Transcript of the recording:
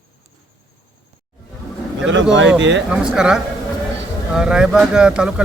ಎಲ್ರಿಗೂ ನಮಸ್ಕಾರ. ರಾಯಬಾಗ ತಾಲೂಕು.